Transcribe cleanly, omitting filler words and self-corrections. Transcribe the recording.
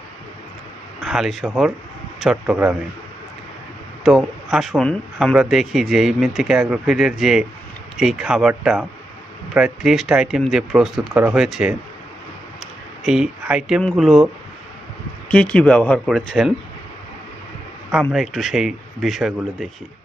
হালিশহর, চট্টগ্রামে। তো আসুন আমরা দেখি যে এই মৃত্তিকা অ্যাগ্রোফিডের যে এই খাবারটা প্রায় 30টা আইটেম দিয়ে প্রস্তুত করা হয়েছে, এই আইটেমগুলো কি কি ব্যবহার করেছেন আমরা একটু সেই বিষয়গুলো দেখি।